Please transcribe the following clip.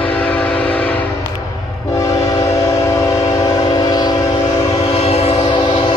(no speech)